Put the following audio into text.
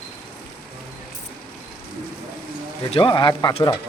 જોજો, હાથ પાછો રાખ.